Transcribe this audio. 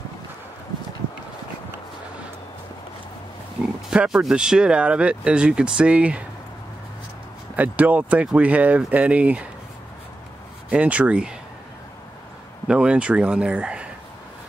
Peppered the shit out of it, as you can see. I don't think we have any entry. No entry on there.